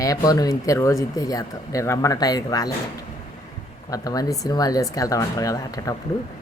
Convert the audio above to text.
ఏపో నువ్వు ఇంతే రోజు ఇంతే చేస్తావు, నేను రమ్మన్న టైంకి రాలేదంట. కొంతమంది సినిమాలు చేసుకెళ్తామంటారు కదా, అట్టేటప్పుడు.